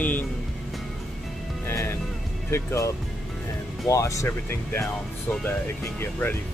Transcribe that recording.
Clean and pick up and wash everything down so that it can get ready.